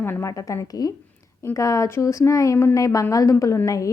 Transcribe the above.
అనమాట తనకి. ఇంకా చూసినా ఏమున్నాయి, బంగాళదుంపలు ఉన్నాయి.